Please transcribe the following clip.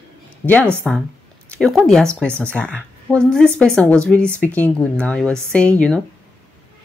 Do you understand? You can't ask questions. Say, ah, was this person was really speaking good now? He was saying, you know.